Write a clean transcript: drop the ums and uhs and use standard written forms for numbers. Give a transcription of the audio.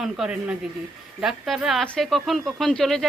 করেন না দিদি। ডাক্তাররা আসে কখন কখন চলে যায়।